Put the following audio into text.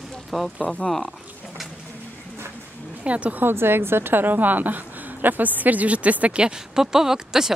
Popowo. Ja tu chodzę jak zaczarowana. Rafał stwierdził, że to jest takie Popowo, kto się